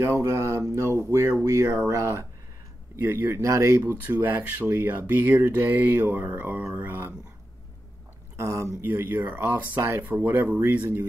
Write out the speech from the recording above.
Don't know where we are. You're not able to actually be here today, or you're off-site for whatever reason.